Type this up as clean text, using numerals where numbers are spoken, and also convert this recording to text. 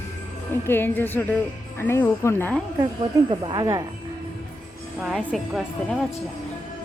ఇంకేం చూసుడు అని ఊకుండా, కాకపోతే ఇంకా బాగా వాయిస్ ఎక్కువ వస్తేనే వచ్చిన.